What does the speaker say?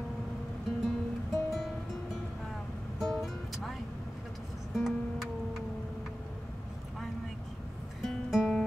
Ai, o que é que eu estou a fazer? Ai, não é aqui.